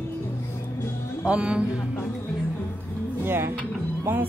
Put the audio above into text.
អ៊ំយ៉ាបង។